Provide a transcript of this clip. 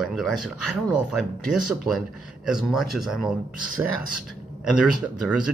And I said, I don't know if I'm disciplined as much as I'm obsessed. And there is a